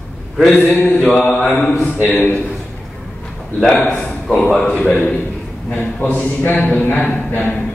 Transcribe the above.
Placing your arms and legs comfortably. Dan posisikan lengan dan